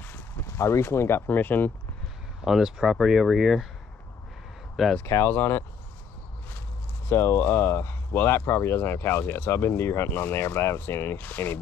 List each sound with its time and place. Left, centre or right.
0.6 s speech: left
1.2 s speech: left
2.4 s speech: centre
4.8 s speech: centre
5.2 s speech: left
7.1 s speech: left
11.1 s speech: left